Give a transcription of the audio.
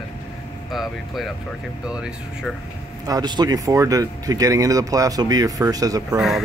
We played up to our capabilities for sure. Just looking forward to getting into the playoffs. It'll be your first as a pro,